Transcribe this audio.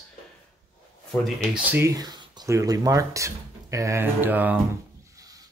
For the AC, clearly marked, and